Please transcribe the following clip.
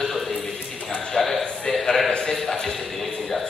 De investiții financiare se regăsesc aceste direcții de acțiune.